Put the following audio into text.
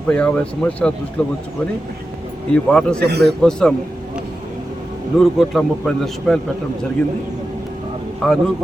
50 సంవత్సరాల దృష్టిలో ఉంచుకొని ఈ వాటర్ సప్లై కోసం 100 కోట్ల 35 లక్షల రూపాయలు పెట్టడం జరిగింది. ఆ 100.